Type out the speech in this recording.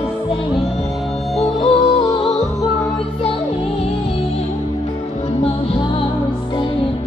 Saying, fool for him. My heart is saying.